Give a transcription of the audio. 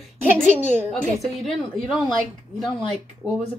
Continue. Okay, so you don't like what was it?